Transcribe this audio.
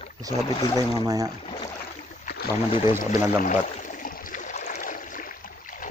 Sasabit din tayo mamaya. Baka nandito yun sa kabilang lambat.